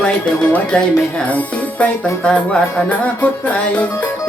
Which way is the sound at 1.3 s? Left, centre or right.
Left.